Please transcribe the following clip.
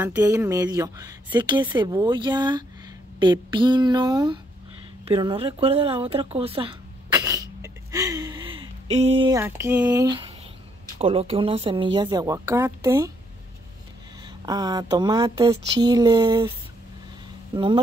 Ahí en medio. Sé que es cebolla, pepino, pero no recuerdo la otra cosa. Y aquí coloqué unas semillas de aguacate, tomates, chiles. No me